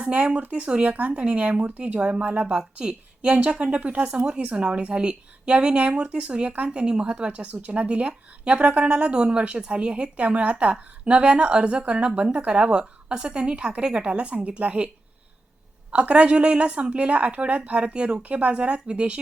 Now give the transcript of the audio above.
न्यायमूर्ती सूर्यकांत आणि न्यायमूर्ती जॉयमाला बागची यांच्या खंडपीठासमोर ही सुनावणी झाली. यावेळी न्यायमूर्ती सूर्यकांत यांनी महत्त्वाच्या सूचना दिल्या. या प्रकरणाला 2 वर्ष झाली आहेत, त्यामुळे आता नव्यानं अर्ज करणं बंद करावं, असं त्यांनी ठाकरे गटाला सांगितलं आहे. 11 जुलैला संपलेल्या आठवड्यात भारतीय रोखे बाजारात विदेशी.